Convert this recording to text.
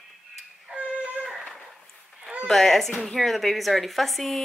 But as you can hear, the baby's already fussy.